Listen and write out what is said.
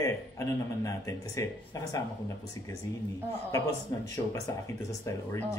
Ano naman natin, kasi nakasama ko na po si Gazini. Tapos nag-show pa sa akin to sa Style Origin.